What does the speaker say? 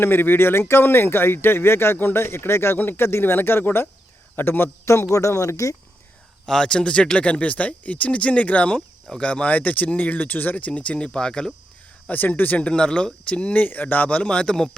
మీరు వీడియోలు ఇంకా ఉన్నాయి, ఇంకా ఇటే ఇవే కాకుండా ఇక్కడే కాకుండా ఇంకా దీని వెనకాల కూడా అటు మొత్తం కూడా మనకి ఆ చింత చెట్లే కనిపిస్తాయి. ఈ చిన్ని చిన్ని గ్రామం, ఒక మా అయితే చిన్ని ఇళ్ళు చూసారు, చిన్ని చిన్ని పాకలు, ఆ సెంటు సెంటున్నరలో చిన్ని డాబాలు. మా అయితే 30